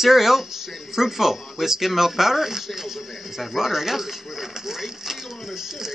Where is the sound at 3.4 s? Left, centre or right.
Centre.